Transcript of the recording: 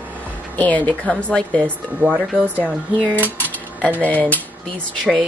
And it comes like this. The water goes down here, and then these